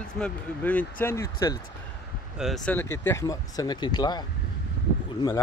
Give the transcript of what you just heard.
ما بين الثاني والثالث، سنة كيطيح سنة كيطلع والملعب.